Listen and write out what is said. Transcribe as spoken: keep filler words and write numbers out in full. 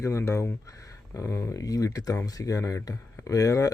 ണ്ടാവും ഈ വീട്ടിൽ താമസിക്കാനായിട്ട്. വേറെ.